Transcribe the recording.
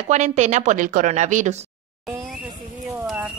Cuarentena por el coronavirus. He recibido.